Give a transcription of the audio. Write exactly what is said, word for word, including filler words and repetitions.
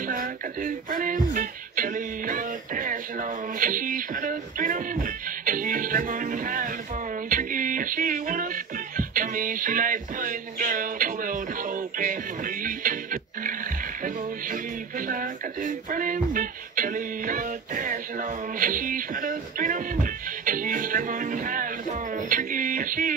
I got this running me, Kelly, you're dancing on me, she's got a three on me, and she's straight from California, freaky, yeah, she wanna tell me she like boys and girls, oh well, that's okay for me. They go she, cause I got this running me, Kelly, you're dancing on me, she's got a three on me, and she's straight from California, freaky, yeah, she.